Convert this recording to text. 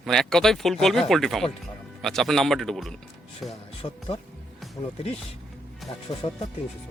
মানে এক কথায় ফুলকলমি poultry farm. Poultry farm. আচ্ছা, আপনার নাম্বারটা একটু বলুন। 70 29 170 300।